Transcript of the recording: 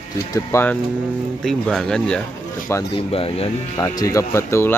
Di depan timbangan ya, depan timbangan. Tadi kebetulan.